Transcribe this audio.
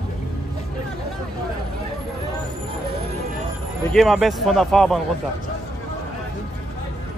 Wir gehen am besten von der Fahrbahn runter.